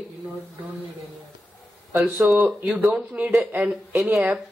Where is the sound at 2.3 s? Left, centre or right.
Right.